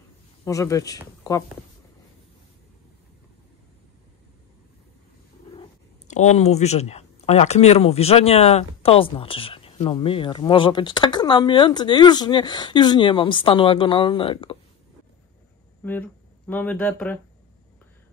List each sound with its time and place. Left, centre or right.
0.5 s speech: centre
5.6 s speech: left
15.8 s speech: centre